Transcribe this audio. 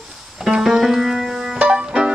(no speech)